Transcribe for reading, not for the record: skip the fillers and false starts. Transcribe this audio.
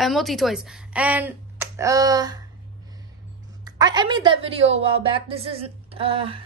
Multitoys. And I made that video a while back. This isn't.